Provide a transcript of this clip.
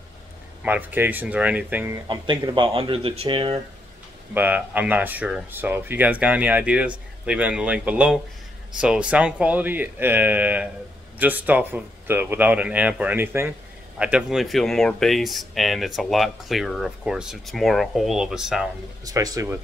Modifications or anything. I'm thinking about under the chair, but I'm not sure. So if you guys got any ideas, leave it in the link below. So sound quality, just off of the without an amp or anything, I definitely feel more bass, and it's a lot clearer, of course. It's more a whole of a sound, especially with